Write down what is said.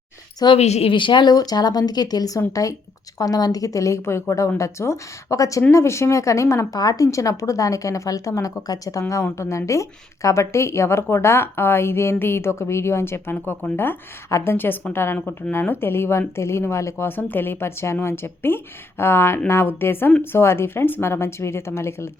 So ఈ విషయాలు చాలామందికి తెలుసుంటాయి, కొంతమందికి తెలియకపోయి కూడా ఉండొచ్చు. ఒక చిన్న విషయమే కానీ మనం పాటించినప్పుడు దానికైన ఫలితం మనకు ఖచ్చితంగా ఉంటుందండి. కాబట్టి ఎవరు కూడా ఇదేంది ఇది ఒక వీడియో అని చెప్పి అనుకోకుండా అర్థం చేసుకుంటారనుకుంటున్నాను. తెలియని వాళ్ళ కోసం తెలియపరిచాను అని చెప్పి నా ఉద్దేశం. సో అది ఫ్రెండ్స్, మరో మంచి వీడియోతో మళ్ళీ కలుద్దాం.